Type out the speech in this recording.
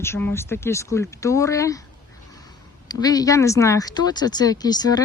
Чомусь такі скульптури. Я не знаю, хто це, це якийсь.